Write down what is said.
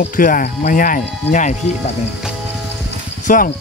กเทื่อมาย้ายพี้บัดนี้ ช่วง